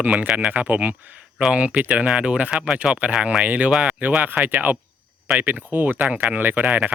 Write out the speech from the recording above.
เหมือนกันนะครับผมลองพิจารณาดูนะครับว่าชอบกระถางไหนหรือว่าใครจะเอา ไปเป็นคู่ตั้งกันอะไรก็ได้นะครับ